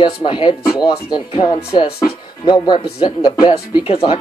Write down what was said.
Guess my head is lost in contest. Not representing the best because I